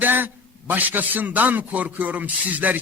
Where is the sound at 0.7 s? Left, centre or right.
Right.